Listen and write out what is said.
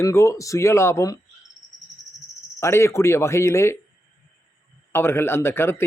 எங்கோ சுயலாபம் அடையக்கூடிய வகையிலே அவர்கள் அந்த கருத்தை.